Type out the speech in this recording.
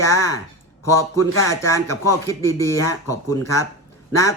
ยา ขอบคุณค่ะอาจารย์กับข้อคิดดีๆฮะ ขอบคุณครับนะ